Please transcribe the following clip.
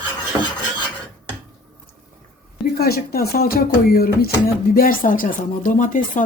Bir kaşık da salça koyuyorum içine. Biber salçası ama domates salçası.